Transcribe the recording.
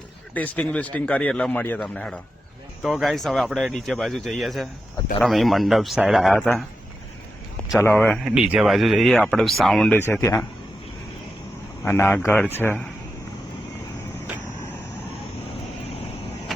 Testing wasting કરીએ એટલે મળીએ તમને, હેડો. તો ગાઈસ, હવે આપણે ડીજે બાજુ જઈએ છે. અત્યારે અમે મંડપ સાઈડ આવ્યા હતા. ચલો, હવે ડીજે બાજુ જઈએ. આપણું સાઉન્ડ છે ત્યાં અને આ ઘર છે.